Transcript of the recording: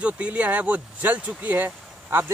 जो तीलियां हैं वो जल चुकी है। आप।